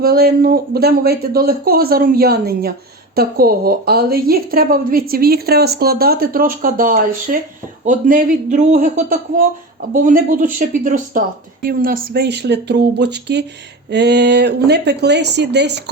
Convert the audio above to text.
Хвилину будемо вийти до легкого зарум'янення такого, але їх треба, дивіться, їх треба складати трошки далі, одне від других отакво, бо вони будуть ще підростати. І в нас вийшли трубочки, вони пеклися десь.